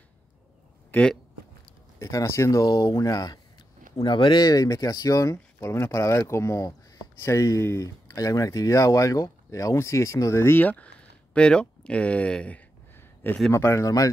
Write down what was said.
Que están haciendo una breve investigación, por lo menos para ver cómo, si hay alguna actividad o algo. Aún sigue siendo de día, pero el tema paranormal.